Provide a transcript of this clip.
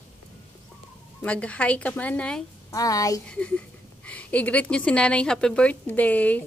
Mag-hi ka, Manay. Hi. I-greet niyo si Nanay happy birthday.